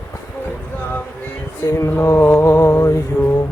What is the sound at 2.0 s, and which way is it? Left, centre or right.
Mantra, left.